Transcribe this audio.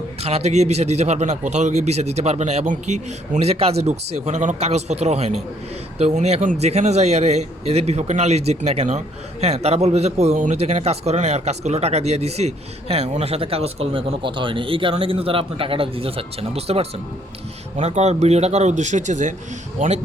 থানাতে গিয়ে বিচার দিতে পারবে না, কোথাও গিয়ে বিচার দিতে পারবে না, এবং কি উনি যে কাজে ঢুকছে ওখানে কোনো কাগজপত্র হয়নি। তো উনি এখন যেখানে যাই আরে এদের বিপক্ষে নালিশ দিক না কেন, হ্যাঁ, তারা বলবে যে কই উনি তো এখানে কাজ করে না, আর কাজ করলেও টাকা দিয়ে দিছি, হ্যাঁ, ওনার সাথে কাগজ কলমে কোনো কথা হয়নি। এই কারণে কিন্তু তারা আপনার টাকাটা দিতে চাচ্ছে না, বুঝতে পারছেন? ওনার করার ভিডিওটা করার উদ্দেশ্য হচ্ছে যে অনেক।